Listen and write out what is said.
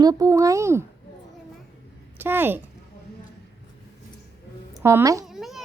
เนื้อปูไง ใช่ หอมไหม